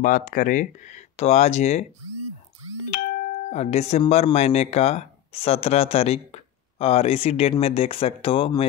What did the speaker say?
बात करें तो आज है दिसंबर महीने का 17 तारीख और इसी डेट में देख सकते हो मैं।